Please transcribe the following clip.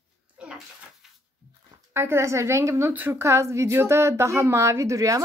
Minnak. Arkadaşlar, rengi bunun turkuaz, videoda daha mavi duruyor ama.